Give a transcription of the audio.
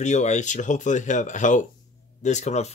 Video I should hopefully have out this coming up.